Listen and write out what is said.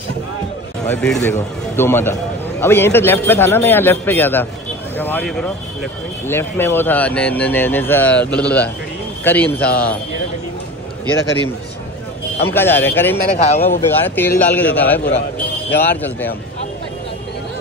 भाई भीड़ देखो, दो माता। अब यहीं पे लेफ्ट पे था ना, मैं यहाँ लेफ्ट पे गया था। लेफ्ट में वो था करीम सा, ये था करीम। हम कहाँ जा रहे हैं? करीम मैंने खाया हुआ, वो बेकार है, तेल डाल के देता है भाई पूरा। जवार चलते हैं हम।